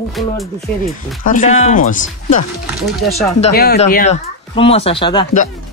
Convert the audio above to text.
Culori diferite. Ar fi frumos. Da. Uite așa. Da, ia uite, da, ia. Da. Frumos așa, da. Da.